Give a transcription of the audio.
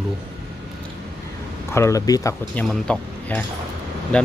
Kalau lebih takutnya mentok ya. Dan